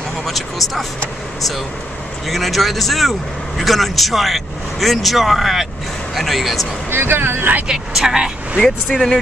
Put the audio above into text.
A whole bunch of cool stuff. So you're going to enjoy the zoo. You're going to enjoy it. Enjoy it. I know you guys will. You're going to like it, Timmy. You get to see the new